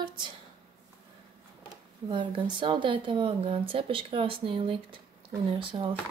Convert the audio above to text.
Var gan saldētavā, gan cepeškrāsnī likt universāla.